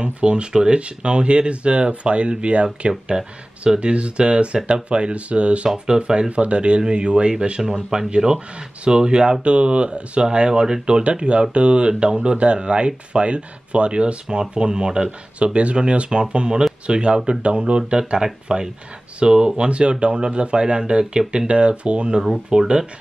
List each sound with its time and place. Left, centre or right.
0.0 s speech: right
0.5 s speech: right
0.7 s speech: right
10.3 s speech: right
11.5 s speech: right
15.3 s speech: right
19.5 s speech: right